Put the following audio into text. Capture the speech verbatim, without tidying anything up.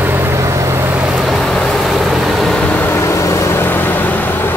(no speech)